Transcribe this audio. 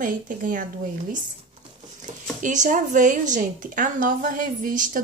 Amei ter ganhado eles. E já veio, gente, a nova revista.